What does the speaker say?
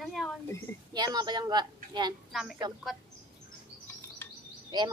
Yan mga palangga. Yan. Nami kabukot. Yan.